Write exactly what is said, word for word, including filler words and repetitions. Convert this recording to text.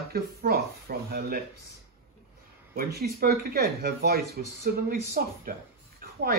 Of froth from her lips. When she spoke again, her voice was suddenly softer, quieter.